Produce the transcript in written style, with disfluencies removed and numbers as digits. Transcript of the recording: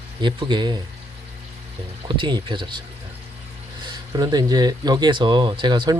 예쁘게 코팅이 입혀졌습니다. 그런데 이제 여기에서 제가